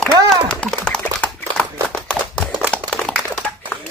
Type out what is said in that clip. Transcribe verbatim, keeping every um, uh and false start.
হ্যাঁ।